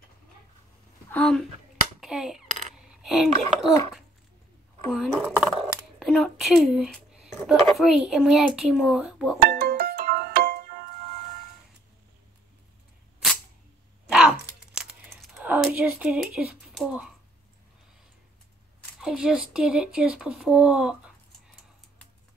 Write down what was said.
Okay. And look. One, but not two, but three. And we had two more. What we lost. No! I just did it just before. I just did it just before.